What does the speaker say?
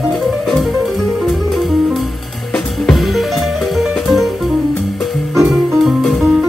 (no speech)